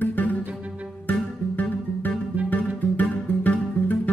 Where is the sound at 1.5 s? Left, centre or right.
Left.